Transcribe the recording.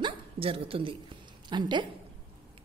జరుగుతుంది. అంటే.